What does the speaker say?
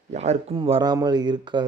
யாருக்கும் வராமல் இருக்காது.